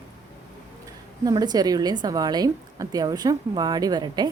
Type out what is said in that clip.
നമ്മുടെ ചെറിയുള്ളിയും സവാളയും അത്യാവശ്യം വാടി വരട്ടെ.